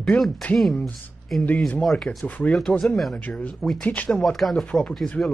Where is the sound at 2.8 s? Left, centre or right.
Centre.